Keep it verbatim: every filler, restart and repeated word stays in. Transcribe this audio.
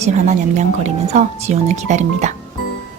하나 냠냠거리면서 지호는 기다립니다.